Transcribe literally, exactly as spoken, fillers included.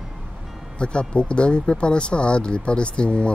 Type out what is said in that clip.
Daqui a pouco devem preparar essa área ali. Parece que tem uma.